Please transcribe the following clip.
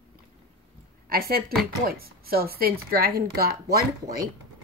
I said 3 points. So since Dragon got 1 point,